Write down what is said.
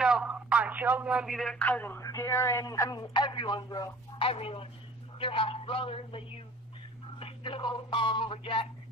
Aunt Cheryl's gonna be there, cousin Darren. I mean, everyone, bro. Everyone. Your half brother that you still reject.